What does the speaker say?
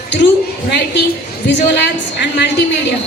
Through writing, visual arts and multimedia.